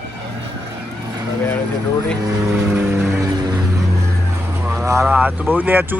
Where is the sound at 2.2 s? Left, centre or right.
Centre.